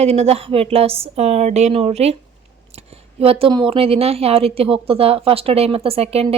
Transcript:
ದಿನದ weight loss day ನೋಡ್ರಿ. ಇವತ್ತು ಮೂರನೇ ದಿನ ಯಾವ ರೀತಿ ಹೋಗ್ತದ, ಫಸ್ಟ್ ಡೇ ಮತ್ತು ಸೆಕೆಂಡ್ ಡೇ.